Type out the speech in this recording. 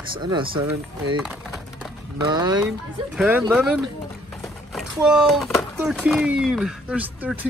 I know, 7, 8, 9, 10, 11, 12, 13. There's 13.